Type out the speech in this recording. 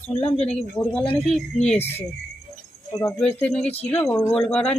শুনলাম যে নাকি ভোরবেলা নাকি নিয়ে এসছে, ওর বাপের বাড়িতে নাকি ছিল, ভোরবেলা।